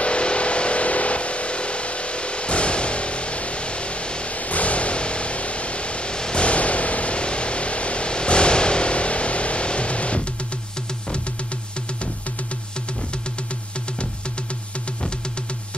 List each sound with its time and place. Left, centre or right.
0.0 s vehicle: left
4.3 s vehicle: left
6.1 s vehicle: left
6.4 s vehicle: left